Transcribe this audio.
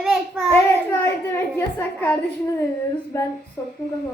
Evet, Evet ve hayır demek yasak, kardeşime demiyoruz. Ben soktum kafamı.